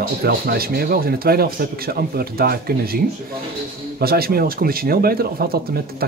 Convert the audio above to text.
Op de helft van IJsselmeervogels. In de tweede helft heb ik ze amper daar kunnen zien. Was IJsselmeervogels conditioneel beter of had dat met de